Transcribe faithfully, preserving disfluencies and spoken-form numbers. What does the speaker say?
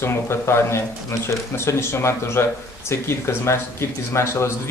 Цьому питанні. Значить, на сьогоднішній момент вже ця кількість зменш- кількість зменшилась.